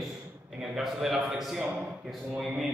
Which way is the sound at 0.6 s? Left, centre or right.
Centre.